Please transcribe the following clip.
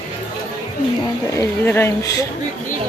Bunlar da 50 liraymış.